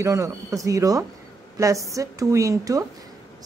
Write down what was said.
வரும். இப்போ 0 plus 2 into.